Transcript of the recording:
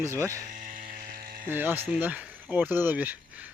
Var. Aslında ortada da bir